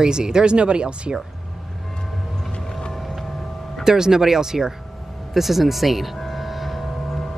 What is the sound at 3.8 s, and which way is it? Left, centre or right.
Speech, centre.